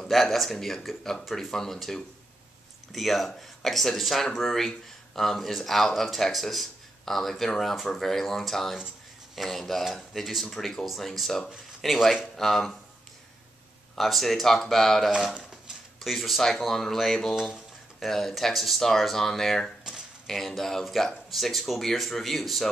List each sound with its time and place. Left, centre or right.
0.0 s speech: centre
13.9 s speech: centre
15.0 s speech: centre